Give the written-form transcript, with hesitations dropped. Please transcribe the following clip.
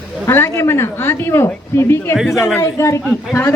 అలాగే మన ఆర్డీఓ శ్రీ బికే నాయక్ గారికి.